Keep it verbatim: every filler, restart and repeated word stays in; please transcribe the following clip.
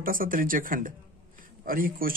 सा त्रिज्यखंड। और ये क्वेश्चन।